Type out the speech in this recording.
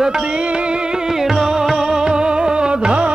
સતીનો.